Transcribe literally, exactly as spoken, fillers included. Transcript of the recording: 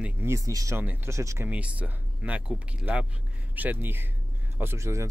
Niezniszczony, troszeczkę miejsca na kubki dla przednich osób siedzących.